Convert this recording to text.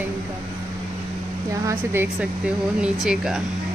यहाँ से देख सकते हो नीचे का।